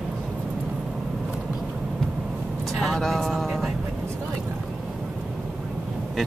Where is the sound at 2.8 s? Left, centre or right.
Centre.